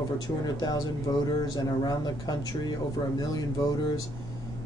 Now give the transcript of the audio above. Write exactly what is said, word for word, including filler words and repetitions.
Over two hundred thousand voters, and around the country, over a million voters.